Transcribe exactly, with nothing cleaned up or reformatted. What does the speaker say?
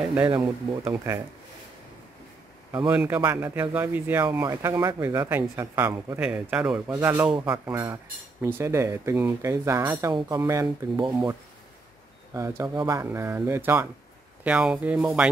Đây là một bộ tổng thể. Cảm ơn các bạn đã theo dõi video. Mọi thắc mắc về giá thành sản phẩm có thể trao đổi qua Zalo, hoặc là mình sẽ để từng cái giá trong comment từng bộ một à, cho các bạn à, lựa chọn theo cái mẫu bánh.